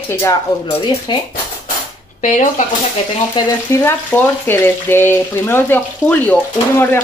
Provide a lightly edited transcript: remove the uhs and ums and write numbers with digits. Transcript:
Que ya os lo dije. Pero otra cosa que tengo que decirla, porque desde primeros de julio, últimos de